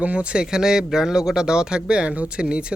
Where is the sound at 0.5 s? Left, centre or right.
Centre.